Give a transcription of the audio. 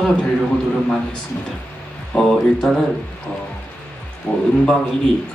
찾아뵈려고 노력 많이 했습니다. 일단은 뭐 음방 1위.